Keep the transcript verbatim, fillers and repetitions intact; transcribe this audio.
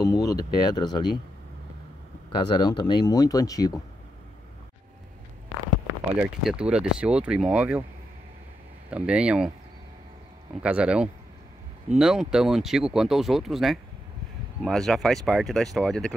O muro de pedras ali. Casarão também muito antigo. Olha a arquitetura desse outro imóvel. Também é um, um casarão não tão antigo quanto os outros, né? Mas já faz parte da história de